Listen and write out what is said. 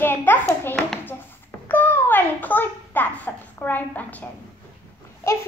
That's okay, you can just go and click that subscribe button. If